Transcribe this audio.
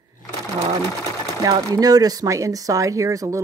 Now, you notice my inside here is a little